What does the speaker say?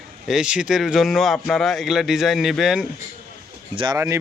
এই শীতের জন্য আপনারা এগুলা ডিজাইন নেবেন, যারা।